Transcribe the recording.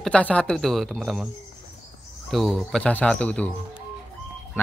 Pecah satu tuh teman-teman. Tuh pecah satu tuh.